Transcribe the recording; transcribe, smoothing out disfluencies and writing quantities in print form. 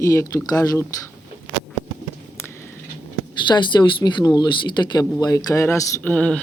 І, як то кажуть, щастя усміхнулось. І таке буває. Каже, раз.